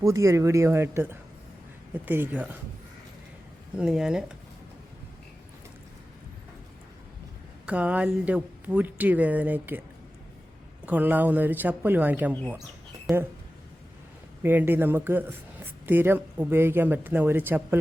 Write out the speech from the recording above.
പുതിയൊരു വീഡിയോ ആയിട്ട് എത്തിയിരിക്കുക. ഇന്ന് ഞാൻ കാലിന്റെ ഉപ്പൂറ്റി വേദനയ്ക്ക് കൊള്ളാവുന്ന ഒരു ചപ്പൽ വാങ്ങിക്കാൻ പോവാം. വേണ്ടി നമുക്ക് സ്ഥിരം ഉപയോഗിക്കാൻ പറ്റുന്ന ഒരു ചപ്പൽ.